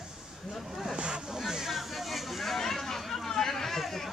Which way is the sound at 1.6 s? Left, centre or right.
Centre.